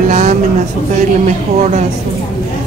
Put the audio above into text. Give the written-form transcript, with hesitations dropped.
Láminas o pedirle mejoras.